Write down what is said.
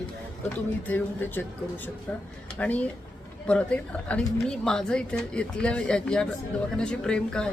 तर तुम्ही इथे येऊन ते चेक करू शकता. आणि परत एकदा, आणि मी माझं इथे इथल्या या दवाखान्याशी प्रेम काय?